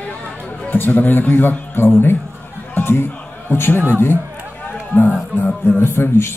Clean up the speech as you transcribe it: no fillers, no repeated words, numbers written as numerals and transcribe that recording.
Tak jsme tam měli takový dva klauny a ti učili lidi na ten refrén, když